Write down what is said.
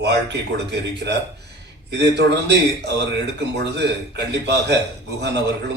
வாழ்க்கை கொடுக்க இருக்கிறார். இதைத் தொடர்ந்து அவர் எடுக்கும் பொழுது கண்டிப்பாக குகன் அவர்களும்.